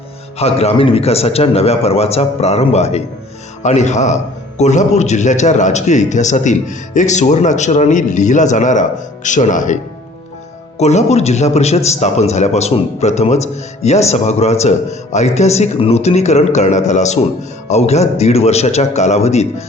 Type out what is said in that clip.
हा ग्रामीण विकासाच्या नव्या पर्वाचा प्रारंभ आहे आणि हा कोल्हापूर जिल्ह्याच्या राजकीय इतिहासातील एक सुवर्णाक्षरांनी लिहिला जाणारा क्षण आहे. कोल्हापूर जिल्हा परिषद स्थापन झाल्यापासून प्रथमच या सभागृहाचं ऐतिहासिक नूतनीकरण करण्यात आलं असून अवघ्या 1.5 वर्षाच्या कालावधीत.